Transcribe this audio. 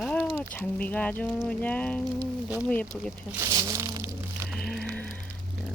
아우, 장미가 아주 그냥 너무 예쁘게 폈어요.